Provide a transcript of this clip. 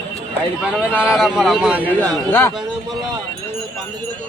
5 పైన.